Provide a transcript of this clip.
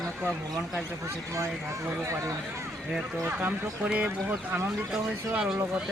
এনেকুৱা ভ্ৰমণ কাৰ্যসূচীত মই ভাগ ল'ব পাৰিম। যিহেতু কামটো কৰি বহুত আনন্দিত হৈছোঁ আৰু লগতে।